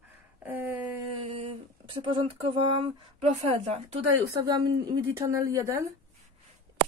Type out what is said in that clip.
Przyporządkowałam Blofelda. Tutaj ustawiłam MIDI Channel 1.